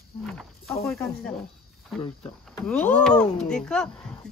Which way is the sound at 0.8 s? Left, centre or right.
Centre.